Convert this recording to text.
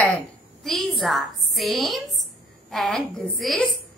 These are saints and this is